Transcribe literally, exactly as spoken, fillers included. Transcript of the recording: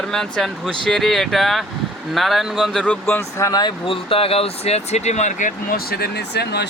Garments and hosiery, এটা নারায়ণগঞ্জ রূপগঞ্জ থানায় Bhulta Gausia city market মসজিদের নিচে নয়।